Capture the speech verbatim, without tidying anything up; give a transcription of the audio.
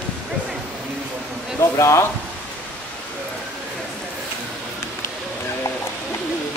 Dobra.